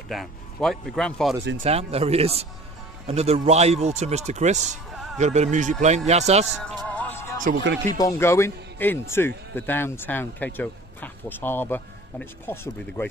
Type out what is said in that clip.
Down. Right, my grandfather's in town. There he is. Another rival to Mr. Chris. Got a bit of music playing. Yassas. So we're going to keep on going into the downtown Kato Paphos Harbour, and it's possibly the greatest.